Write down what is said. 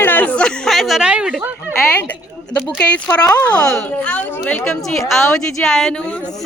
Has arrived and the bouquet is for all. Welcome جی، آؤ جی، جی آیاں نوں۔